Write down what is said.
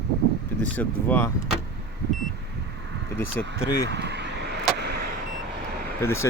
52, 53, 50.